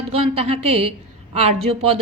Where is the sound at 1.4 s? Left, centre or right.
Right.